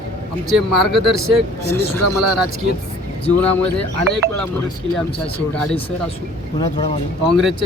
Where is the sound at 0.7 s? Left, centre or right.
Centre.